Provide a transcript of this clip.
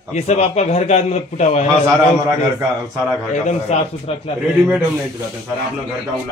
ये सब आपका घर का मतलब फुटा हुआ है? हाँ, सारा हमारा घर का, सारा घर का एकदम साफ सुथरा खिलाते हैं। रेडीमेड हम नहीं खिलाते हैं, सारा अपना घर का।